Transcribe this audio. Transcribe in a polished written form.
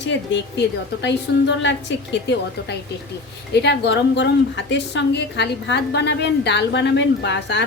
দেখতে যতটাই সুন্দর লাগছে, খেতে অতটাই টেস্টি। এটা গরম গরম ভাতের সঙ্গে খালি ভাত বানাবেন, ডাল বানাবেন, বাস, আর।